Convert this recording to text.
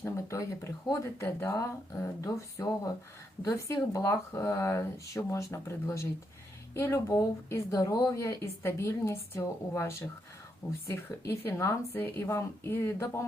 Итоге приходите, да, до всього, до всіх благ, що можна предложити. І любов, і здоров'я, і стабільність у ваших, у всіх, і фінанси, і вам, і допомога.